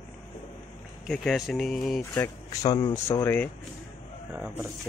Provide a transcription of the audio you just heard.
Oke guys, ini cek sound sore. Nah,